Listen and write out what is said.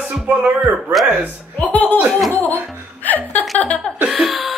Soup all over your breast. Oh.